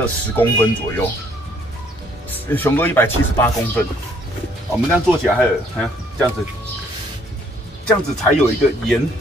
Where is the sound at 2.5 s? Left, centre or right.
Centre.